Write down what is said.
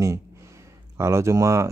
Kalau cuma